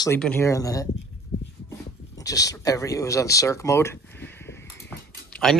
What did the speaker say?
Sleeping here, and then it was on circ mode. I